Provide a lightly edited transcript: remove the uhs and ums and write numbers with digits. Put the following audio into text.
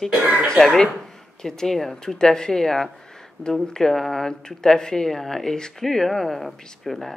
Comme vous le savez, qui était tout à fait exclu, hein, puisque la